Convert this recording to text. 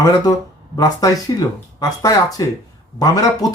বামেরা তো রাস্তায় ছিল, রাস্তায় আছে। বামেরা।